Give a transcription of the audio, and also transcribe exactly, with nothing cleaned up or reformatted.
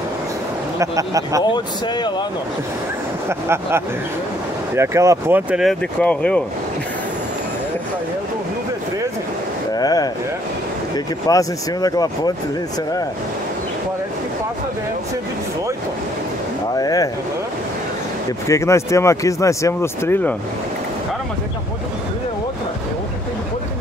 Igual a Odisseia lá, não. E aquela ponte ali é de qual rio? Essa aí é do Rio B treze. É? É. O que que passa em cima daquela ponte ali, será? Parece que passa a B R cento e dezoito. Ah, é? Uhum. E por que que nós temos aqui se nós temos dos trilhos? Cara, mas é que a ponte dos trilhos é outra. É outra que tem depois.